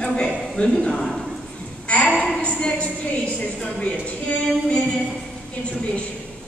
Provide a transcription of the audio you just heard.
Okay, moving on. After this next piece, there's going to be a 10-minute intermission.